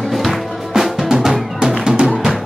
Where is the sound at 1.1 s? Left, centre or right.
Centre.